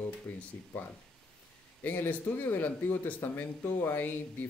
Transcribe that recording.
Principal. En el estudio del Antiguo Testamento hay